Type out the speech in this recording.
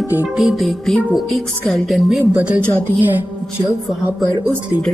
देखते देखते वो एक स्केलेटन में बदल जाती है। जब वहाँ पर उस लीडर।